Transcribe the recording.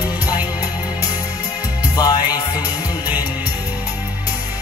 Anh vai súng lên đường.